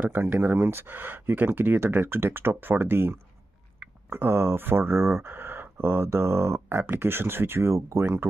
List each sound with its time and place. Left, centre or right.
0.0 s speech: right